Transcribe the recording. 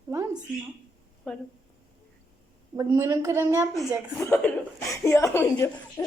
Var mısın lan? Varım. Bak mırım kırım yapmayacaksın. Varım. Yapmayacağım.